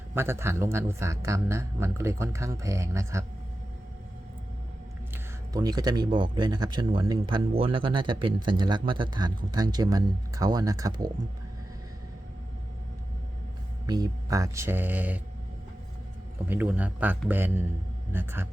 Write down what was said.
มาตรฐานโรงงานอุตสาหกรรมนะ มันก็เลยค่อนข้างแพงนะครับ ตรงนี้ก็จะมีบอกด้วยนะครับ ฉนวน 1,000 โวลต์แล้วก็น่าจะเป็นสัญลักษณ์มาตรฐานของทางเยอรมันเขาอะนะครับผม มีปากแฉก ผมให้ดูนะ ปากแบนนะครับ